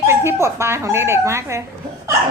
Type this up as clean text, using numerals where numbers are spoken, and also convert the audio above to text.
เป็นที่โปรดปรานของเด็กๆมากเลย